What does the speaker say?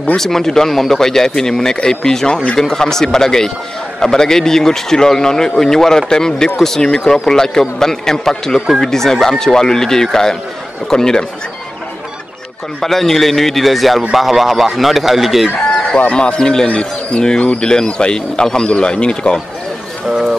Bu mu si mënti doon, moom da koy jaay fii nii, mu nekk ay pigeon, ñu gën ko xam si Bada Gaye. Bada Gaye di yëngatu ci loolu noonu. Ñu war a tem dégg ko suñu micro pour laaj ko ban impact la Covid 19 bi am ci wàllu liggéeyukaayam. Kon ñu dem. Kon Bada, ñu ngi lay nuyu di la ziar bu baax a baax a baax. Noo def ak liggéey bi? Waaw Mass, ñu ngi leen di nuyu di leen fay. Alhamdulilah, ñu ngi ci kawam.